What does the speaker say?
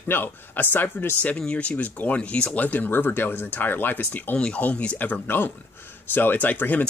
No, aside from the 7 years he was gone, he's lived in Riverdale his entire life. It's the only home he's ever known. So it's like for him, it's